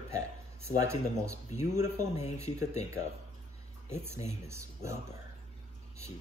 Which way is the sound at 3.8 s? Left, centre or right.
Centre.